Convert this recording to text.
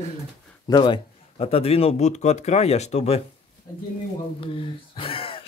Давай. Отодвинул будку от края, чтобы... Отдельный угол был у них.